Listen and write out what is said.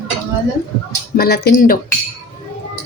Pangalan? Malatindok.